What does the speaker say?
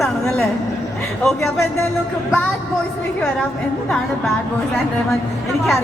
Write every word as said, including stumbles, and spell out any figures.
ആണല്ലേ? ഓക്കെ, അപ്പൊ എന്തായാലും നമുക്ക് ബാഡ് ബോയ്സിലേക്ക് വരാം. എന്താണ് bad boys? And Rahman, എനിക്ക്.